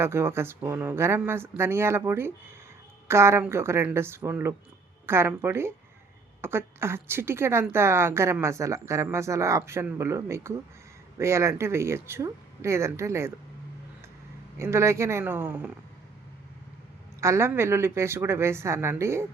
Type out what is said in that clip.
ఒక స్పూను ధనియాల పొడి, కారంకి ఒక 2 స్పూన్లు కారం పొడి, ఒక చిటికెడంత గరం మసాలా. గరం మసాలా ఆప్షనబుల్, మీకు వేయాలంటే వేయచ్చు, లేదంటే లేదు. ఇందులోకి నేను అల్లం వెల్లుల్లి పేస్ట్ కూడా వేసానండి.